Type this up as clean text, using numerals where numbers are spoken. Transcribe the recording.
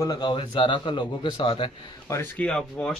लगा हुआ है, ज़ारा का लोगो के साथ है। और इसकी आप वॉश।